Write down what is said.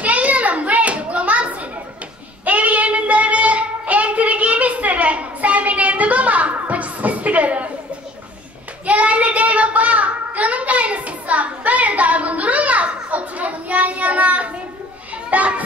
Gelin hanım, bu evde komam seni. Ev yerinin darı, entiri giymiş sarı. Sen beni evde goma, paçası pis sigara. Gel anne dey baba, kanım kaynasınsa böyle dargın durulmaz. Oturalım yan yana. Ben.